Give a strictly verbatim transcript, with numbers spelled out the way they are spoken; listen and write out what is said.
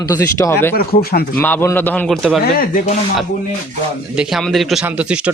শান্তশিষ্ট হবে, একবারে খুব শান্ত। মা বোনরা দহন করতে পারবে। হ্যাঁ, যে কোনো মা বোনে। দেখি আমাদের একটু শান্তশিষ্ট।